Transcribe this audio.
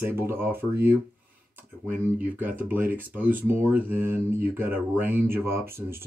Able to offer you. When you've got the blade exposed more, then you've got a range of options.